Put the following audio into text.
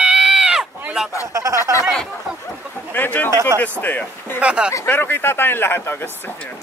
Wala pa. Medyo hindi ko gusto yun. Pero kita tayong lahat, oh, gusto niyo.